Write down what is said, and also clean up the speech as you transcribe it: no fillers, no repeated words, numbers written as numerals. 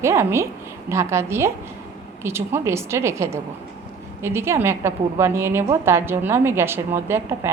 আমি ঢাকা দিয়ে কিছুক্ষণ রেস্টে রেখে দেবো। এদিকে আমি একটা পুর বানিয়ে নেব, তার জন্য আমি গ্যাসের মধ্যে একটা প্যান।